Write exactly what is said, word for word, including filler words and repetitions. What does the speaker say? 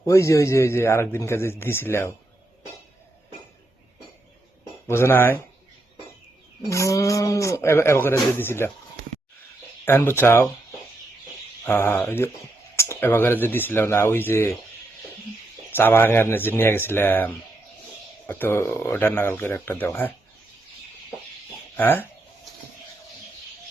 ওই যে ওই যে ওই যে আরেকদিন কাজে দিছিলাম, বুঝো নাই? উম, এবার এবার করে যে দিছিলাম, এখন বুঝছাও? হ্যাঁ হ্যাঁ, ওই যে এবার করে যে দিছিলাম না, ওই যে চা বাগানে যে নিয়ে গেছিলাম, তো ওটা নাগাল করে একটা দাও। হ্যাঁ হ্যাঁ।